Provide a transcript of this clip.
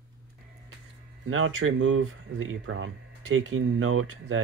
Now to remove the EEPROM, taking note that